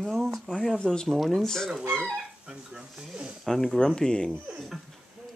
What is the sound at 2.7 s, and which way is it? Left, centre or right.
Speech, right.